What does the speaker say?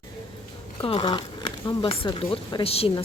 Кава Амбасадор, розчинна.